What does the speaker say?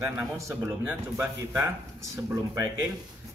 Namun sebelumnya coba kita sebelum packing.